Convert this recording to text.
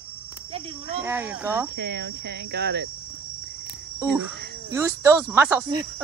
อย่าดึงลง There you go. Okay, got it. Ooh, use those muscles.